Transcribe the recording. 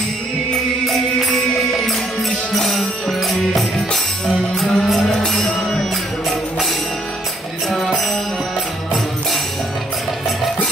Krishna Chaitanya.